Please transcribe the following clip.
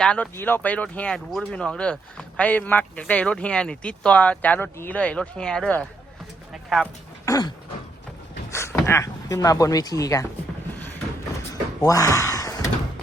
จารย์รถดีเราไปรถแห่ดูเด้อพี่น้องเด้อใครมักอยากได้รถแห่นี่ติดต่ออาจารย์รถดีเลยรถแห่เด้อ นะครับ อ่ะขึ้นมาบนเวทีกัน ว้า